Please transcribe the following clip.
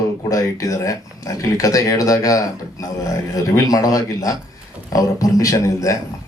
ಕೂಡ ಇಟ್ಟಿದ್ದಾರೆ. ಆ್ಯಕ್ಚುಲಿ ಕತೆ ಹೇಳಿದಾಗ, ಬಟ್ ನಾವು ರಿವೀಲ್ ಮಾಡೋ ಹಾಗಿಲ್ಲ ಅವರ ಪರ್ಮಿಷನ್ ಇಲ್ಲದೆ.